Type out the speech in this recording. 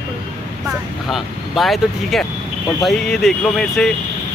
हाँ बाय तो ठीक है। और भाई ये देख लो मेरे से।